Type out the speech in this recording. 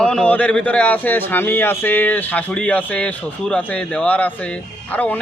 এখন ওদের ভিতরে আছে স্বামী আছে, শাশুড়ি আছে, শ্বশুর আছে, দেওয়ার আছে, আরও অনেক।